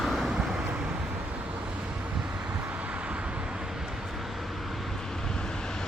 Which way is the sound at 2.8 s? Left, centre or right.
Right.